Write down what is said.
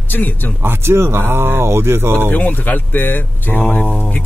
증이에요, 증. 아, 증. 아, 네. 어디에서? 어디 병원 들어갈 때 제가 만약.